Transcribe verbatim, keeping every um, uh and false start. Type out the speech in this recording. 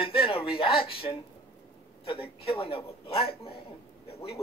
And then a reaction to the killing of a black man that we